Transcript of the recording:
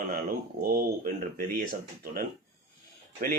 ஆனாலும் ஓ என்ற பெரிய சத்தத்துடன் வெளியே.